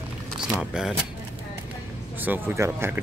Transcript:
It's not bad. So if we got a pack of